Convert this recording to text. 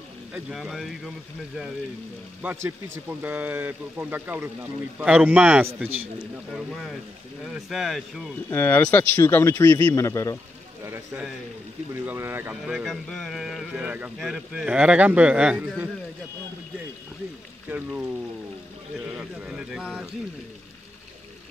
E giocare. Ma come si mangiava? Bazzi e pizze, ponta caura. A rumastici. Era stacci. Era stacci giocavano più i femmine però. Era stacci. I femmine giocavano alla campana. C'era la campana. Era campana, eh. C'erano.